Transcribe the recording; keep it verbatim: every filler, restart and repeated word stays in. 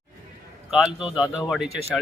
काल जो जाधववाडीच्या शाळेत.